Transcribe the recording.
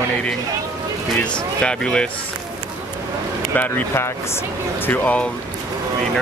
Donating these fabulous battery packs to all the